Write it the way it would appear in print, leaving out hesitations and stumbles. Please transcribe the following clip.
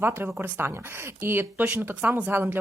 2-3 використання. І точно так само з гелем для.